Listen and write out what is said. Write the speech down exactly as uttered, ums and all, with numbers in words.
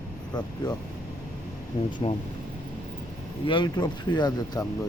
Rapio. Nie wiem, czy mam. Ja jutro przyjadę tam do